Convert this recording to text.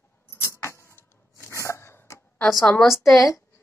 ଆଉ ସମସ୍ତେ।